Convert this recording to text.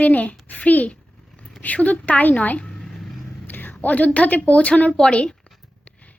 ট্রেনে ফ্রি। শুধু তাই নয়, অযোধ্যাতে পৌঁছানোর পরে।